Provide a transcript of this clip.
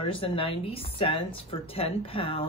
$90 for 10 pounds.